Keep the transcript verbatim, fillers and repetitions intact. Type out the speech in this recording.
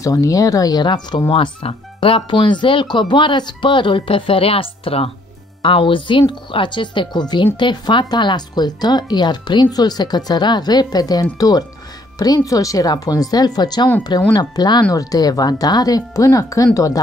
Prizonieră era frumoasă. Rapunzel, coboară-ți părul pe fereastră! Auzind aceste cuvinte, fata l-ascultă, iar prințul se cățăra repede în turn. Prințul și Rapunzel făceau împreună planuri de evadare până când odată